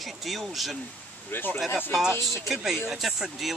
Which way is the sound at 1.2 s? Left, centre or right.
Left.